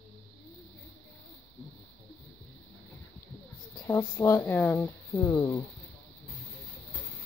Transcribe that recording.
Tesla and who?